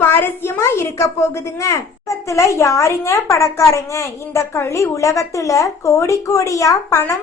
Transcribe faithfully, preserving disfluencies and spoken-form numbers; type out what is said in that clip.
சுவாரஸ்யமா இருக்க போகுதுங்க. உலகத்துல யாருங்க பணக்காரங்க? இந்த களி உலகத்துல கோடி கோடியா பணம்.